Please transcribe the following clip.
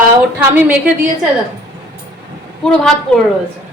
ওর ঠামি মেখে দিয়েছে, দেখো পুরো ভাত পড়ে রয়েছে।